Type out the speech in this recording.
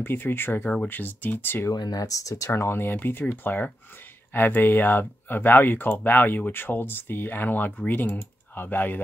MP3 trigger, which is D2, and that's to turn on the MP3 player. I have a value called value, which holds the analog reading value.